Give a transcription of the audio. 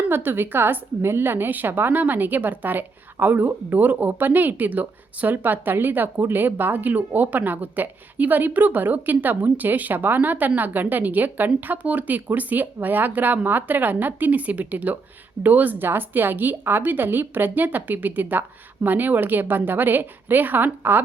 ಮತ್ತು ವಿಕಾಸ್ ಮೆಲ್ಲನೆ ಶಬಾನಾ ಮನೆಗೆ ಬರ್ತಾರೆ. ಅವಳು ಡೋರ್ ಓಪನ್ನೇ ಇಟ್ಟಿದ್ಲು. ಸ್ವಲ್ಪ ತಳ್ಳಿದ ಕೂಡಲೇ ಬಾಗಿಲು ಓಪನ್ ಆಗುತ್ತೆ. ಇವರಿಬ್ಬರು ಬರೋಕ್ಕಿಂತ ಮುಂಚೆ ಶಬಾನಾ ತನ್ನ ಗಂಡನಿಗೆ ಕಂಠಪೂರ್ತಿ ಕುಡಿಸಿ ವಯಾಗ್ರಾ ಮಾತ್ರೆಗಳನ್ನು ತಿನ್ನಿಸಿಬಿಟ್ಟಿದ್ಲು. ಡೋಸ್ ಜಾಸ್ತಿಯಾಗಿ ಆಬಿದಲ್ಲಿ ಪ್ರಜ್ಞೆ ತಪ್ಪಿ ಬಿದ್ದಿದ್ದ. ಮನೆ ಒಳಗೆ ಬಂದವರೇ ರೆಹಾನ್.